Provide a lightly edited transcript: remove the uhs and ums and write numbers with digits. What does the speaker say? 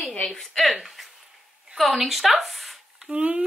Die heeft een koningsstaf.